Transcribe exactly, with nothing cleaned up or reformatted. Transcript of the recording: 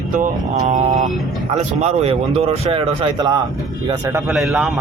ಇತ್ತು. ಆ, ಅಲ್ಲ, ಸುಮಾರು ಒಂದೂವರೆ ವರ್ಷ, ಎರಡು ವರ್ಷ ಆಯ್ತಲ್ಲ, ಈಗ ಸೆಟಪ್ ಎಲ್ಲ ಇಲ್ಲ.